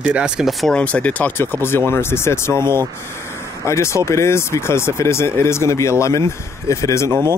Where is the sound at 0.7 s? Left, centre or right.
Centre; by 7.1 s left.